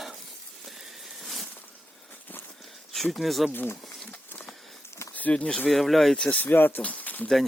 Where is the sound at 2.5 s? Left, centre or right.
Centre.